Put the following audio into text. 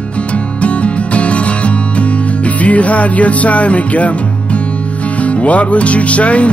If you had your time again, what would you change?